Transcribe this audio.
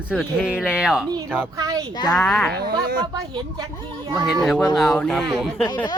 ซื้อเทแล้ว นี่ลูกไผ่ จ้า บ่เห็นจักที บ่เห็นเดี๋ยวเบิ่งเอานี่ ครับผม ไปเด้